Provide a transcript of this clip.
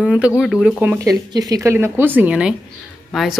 Tanta gordura como aquele que fica ali na cozinha, né? Mas,